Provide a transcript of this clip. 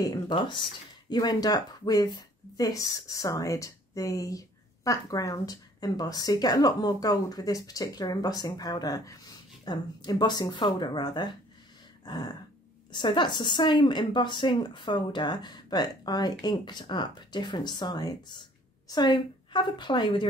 Embossed, you end up with this side, the background embossed. So you get a lot more gold with this particular embossing powder, embossing folder rather. So that's the same embossing folder, but I inked up different sides. So have a play with your